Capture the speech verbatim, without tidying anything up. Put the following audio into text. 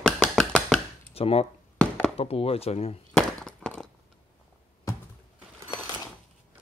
怎么都不会怎样。